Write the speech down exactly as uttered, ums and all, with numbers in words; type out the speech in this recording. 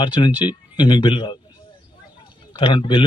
మార్చి నుంచి మీకు బిల్లు రాదు, కరెంటు బిల్లు.